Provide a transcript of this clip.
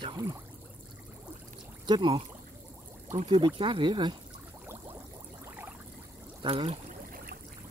Trời ơi. Chết mồ. Con kia bị cá rỉa rồi. Trời ơi.